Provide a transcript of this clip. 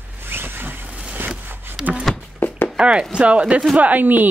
All right, so this is what I need.